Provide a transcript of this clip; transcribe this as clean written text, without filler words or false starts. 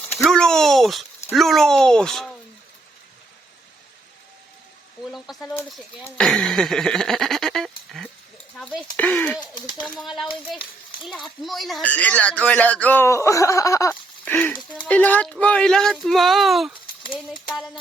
Lulos! Lulos! Kulang pa sa lolos eh. Kaya na. Sabi, gusto ng mga lawin guys, ilahat mo, ilahat mo. Ilahat mo, ilahat mo. Gusto ng mga Ilahat mo, ilahat mo. Ganyan na istala.